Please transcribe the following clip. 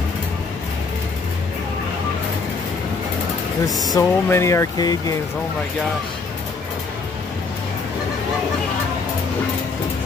There's so many arcade games, oh my gosh.